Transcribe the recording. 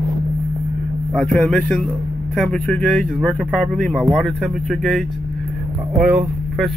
My transmission temperature gauge is working properly. My water temperature gauge, my oil pressure.